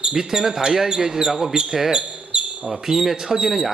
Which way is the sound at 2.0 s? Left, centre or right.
Right.